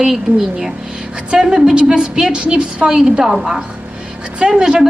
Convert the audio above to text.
Gminie. Chcemy być bezpieczni w swoich domach. Chcemy, żeby